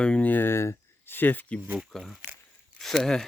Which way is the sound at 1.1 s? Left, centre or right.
Left.